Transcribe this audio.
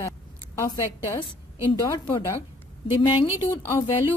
Of vectors in dot product, the magnitude of value.